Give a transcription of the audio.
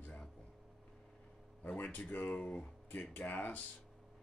Example. I went to go get gas.